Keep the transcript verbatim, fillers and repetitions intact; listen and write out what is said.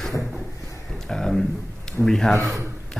Um, we have.